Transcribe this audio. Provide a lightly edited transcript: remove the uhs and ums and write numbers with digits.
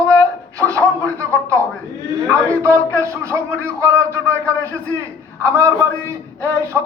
হবে, সুসংগঠিত করতে হবে। আমি দলকে সুসংগঠিত করার জন্য এখানে এসেছি। আমার বাড়ি এই।